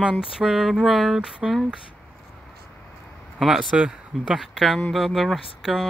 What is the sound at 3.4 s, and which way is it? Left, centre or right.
Speech, centre.